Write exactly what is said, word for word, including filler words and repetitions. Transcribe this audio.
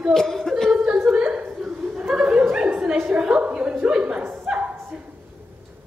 Goes to those gentlemen. Have a few drinks, and I sure hope you enjoyed my set.